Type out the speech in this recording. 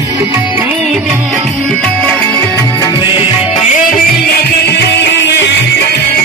हो जाऊं। मैं तेरी लगन में।